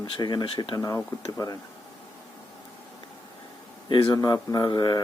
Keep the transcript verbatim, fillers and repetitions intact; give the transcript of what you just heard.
সেখানে সেটা নাও করতে পারেন। এই জন্য আপনার।